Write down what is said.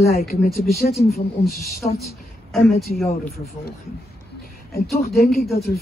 Vergelijken met de bezetting van onze stad en met de Jodenvervolging. En toch denk ik dat er